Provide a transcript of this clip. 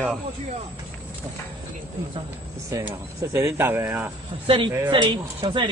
过去啊！是谁啊？是谁领导的啊？这里，这里，上这里。